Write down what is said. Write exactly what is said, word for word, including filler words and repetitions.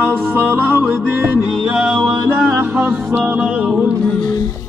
حصلوا دنيا ولا حصلوا دين.